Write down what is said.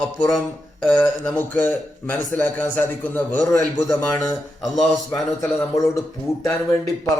അപ്പുറം നമുക്ക് മനസ്സിലാക്കാൻ സാധിക്കുന്ന വേറൊരു അത്ഭുതമാണ് അള്ളാഹു സുബ്ഹാനഹു വ തആല നമ്മളോട് പൂട്ടാൻ വേണ്ടി.